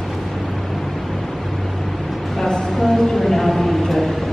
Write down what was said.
Class is closed. You are now being judged.